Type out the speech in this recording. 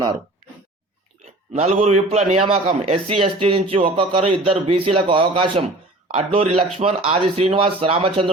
నలుగురు విప్ల నియామకం. SC, ST నుంచి ఒక్కొక్కరు, ఇద్దరు బీసీలకు అవకాశం. అడ్లూరి లక్ష్మణ్, ఆది శ్రీనివాస్, రామచంద్ర.